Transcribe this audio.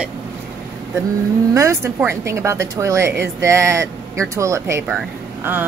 The most important thing about the toilet is that your toilet paper.